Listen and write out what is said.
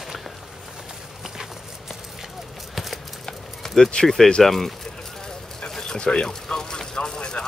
The truth is, sorry, yeah.